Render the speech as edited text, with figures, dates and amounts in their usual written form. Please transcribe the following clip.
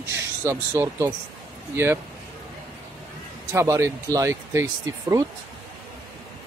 Some sort of, yep, tamarind-like tasty fruit.